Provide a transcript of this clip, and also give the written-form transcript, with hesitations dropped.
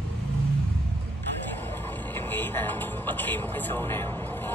Em nghĩ là bất kỳ một cái show nào.